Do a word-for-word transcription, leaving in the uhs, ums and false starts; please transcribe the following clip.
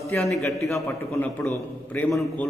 సత్యాన్ని గట్టిగా పట్టుకున్నప్పుడు ప్రేమను కోల్.